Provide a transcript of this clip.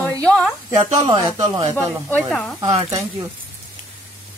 यो. येतलो येतलो येतलो. वयता. आं, thank you.